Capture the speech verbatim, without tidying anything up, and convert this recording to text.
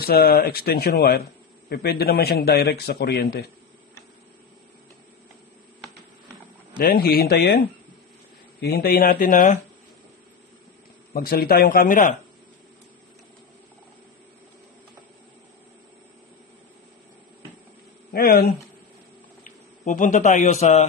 Sa extension wire, pwede naman siyang direct sa kuryente. Then, hihintayin. Hihintayin natin na magsalita yung camera. Ngayon, pupunta tayo sa